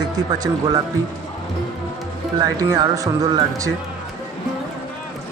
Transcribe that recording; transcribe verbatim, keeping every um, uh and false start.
দেখতেই পাচ্ছেন গোলাপি লাইটিংয়ে আরও সুন্দর লাগছে।